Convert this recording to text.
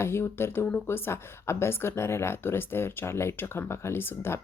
काही उत्तर देऊ नकोसा. अभ्यास करणाऱ्याला तो रस्त्यावरच्या लाईटच्या खांबाखाली सुद्धा.